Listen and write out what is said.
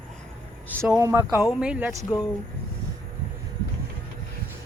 So mga kahumi, let's go.